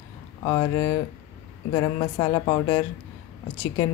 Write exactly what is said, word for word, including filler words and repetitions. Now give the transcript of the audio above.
और गरम मसाला पाउडर और चिकन।